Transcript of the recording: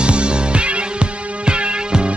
(no speech)